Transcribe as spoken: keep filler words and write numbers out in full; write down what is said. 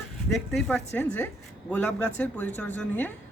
দেখতেই পাচ্ছেন যে গোলাপ গাছের পরিচর্যা নিয়ে।